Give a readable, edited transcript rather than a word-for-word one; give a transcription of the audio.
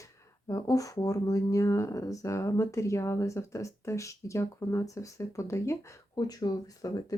оформлення, за матеріали, за те, як вона це все подає. Хочу висловити.